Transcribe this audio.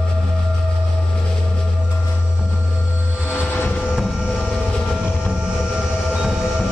(no speech)